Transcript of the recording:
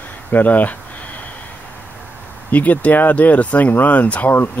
But you get the idea. The thing runs hard.